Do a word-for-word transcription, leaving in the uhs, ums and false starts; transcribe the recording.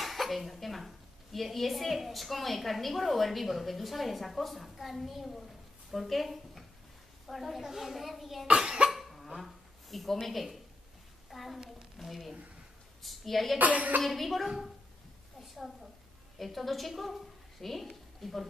Venga, ¿qué más? ¿Y, y ese cómo es? ¿Carnívoro o herbívoro? Que tú sabes esas cosas. Carnívoro. ¿Por qué? Porque tiene dientes. Ah, ¿y come qué? Carne. Muy bien. ¿Y hay aquí algún herbívoro? Esos dos. ¿Estos dos chicos? ¿Sí? ¿Y por